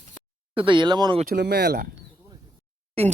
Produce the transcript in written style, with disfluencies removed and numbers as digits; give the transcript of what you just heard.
তো এলে মনে করছিল মেলা।